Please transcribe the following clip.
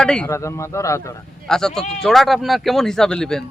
হারাধন মাহাতো, রাউতড়া। আচ্ছা, তো জোড়াটা আপনার কেমন হিসাবে নেবেন?